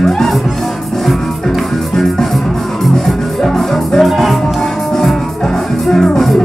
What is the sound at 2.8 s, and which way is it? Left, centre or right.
Music, centre.